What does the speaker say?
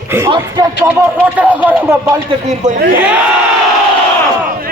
আজকে কবর রচনা করে আমরা বাড়িতে ফিরবো।